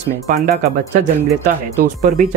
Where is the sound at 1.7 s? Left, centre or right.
Right.